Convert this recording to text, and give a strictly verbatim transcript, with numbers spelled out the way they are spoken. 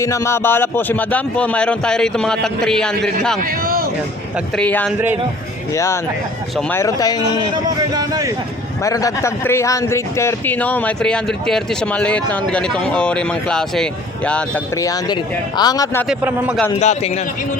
Na mabala po si Madam po, mayroon tayo rito mga tag three hundred lang. Yan, tag three hundred. Yan. So mayroon tayong mayroon tag tag three hundred thirty, no? May three hundred thirty sa maliit na ganitong ori mga klase. Yan, tag three hundred. Angat natin para maganda tingnan.